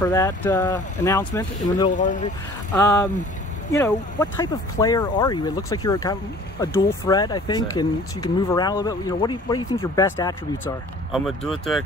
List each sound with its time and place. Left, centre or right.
0.0 s speech: centre
2.0 s speech: left
2.7 s speech: centre